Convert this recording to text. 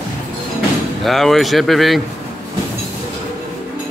Ja, wo ist Eberwing?